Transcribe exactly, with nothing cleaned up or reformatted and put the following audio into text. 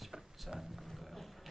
십 장인가요?